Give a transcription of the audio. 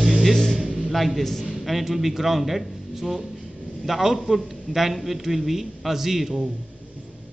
This like this, and it will be grounded. So the output then it will be a 0.